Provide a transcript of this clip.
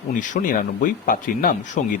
1999, পাত্রীর নাম সঙ্গীতা।